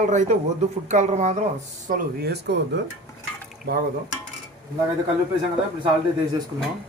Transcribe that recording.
Colour అయితే వద్దు, food colour మాత్రం అస్సలు వేసుకోవద్దు, బాగోదు. ఇందాకైతే కల్లుప్పు వేసాం కదా, ఇప్పుడు సాల్ట్ అయితే వేసేసుకుందాం.